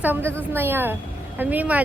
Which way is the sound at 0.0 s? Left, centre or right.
Centre.